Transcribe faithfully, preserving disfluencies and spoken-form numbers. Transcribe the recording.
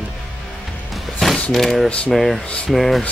Snare, snare, snare.